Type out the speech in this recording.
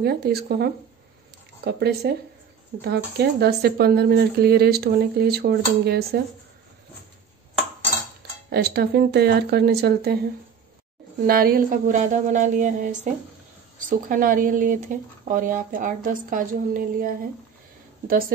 गया तो इसको हम कपड़े से ढक के 10 से 15 मिनट के लिए रेस्ट होने के लिए छोड़ देंगे। ऐसे स्टफिंग तैयार करने चलते हैं। नारियल का बुरादा बना लिया है, ऐसे सूखा नारियल लिए थे और यहाँ पे 8-10 काजू हमने लिया है, 10 से।